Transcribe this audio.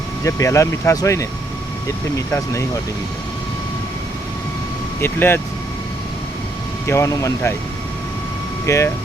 જે પહેલાં મીઠાશ હોય ને એટલી મીઠાશ નહીં હોતી મિત્રો. એટલે જ કહેવાનું મન થાય કે.